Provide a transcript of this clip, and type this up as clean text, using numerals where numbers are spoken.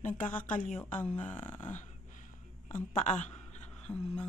Nagkakakalyo ang paa, ang mga